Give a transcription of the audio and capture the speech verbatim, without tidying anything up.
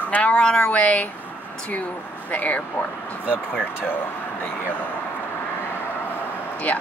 Now we're on our way to the airport. The Puerto de Hierro. Yeah.